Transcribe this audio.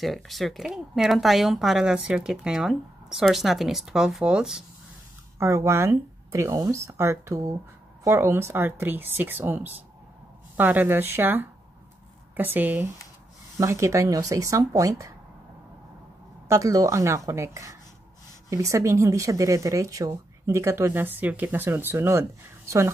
Circuit. Okay, meron tayong parallel circuit ngayon. Source natin is 12 volts, R1, 3 ohms, R2, 4 ohms, R3, 6 ohms. Parallel siya kasi makikita nyo sa isang point, tatlo ang nakonect. Ibig sabihin, hindi siya dire-diretso, hindi katulad ng circuit na sunod-sunod. So,